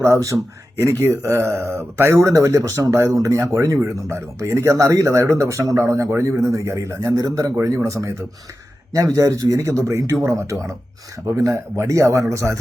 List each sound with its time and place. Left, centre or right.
0.0 s speech: right